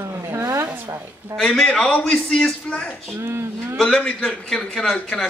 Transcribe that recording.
Amen. That's right. Amen. All we see is flesh. But can I